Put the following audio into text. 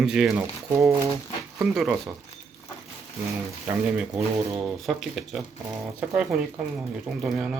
봉지에 넣고 흔들어서 양념이 골고루 섞이겠죠. 색깔 보니까 뭐 이 정도면은.